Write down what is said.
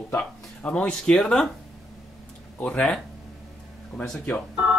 Tá. A mão esquerda, o Ré, começa aqui, ó.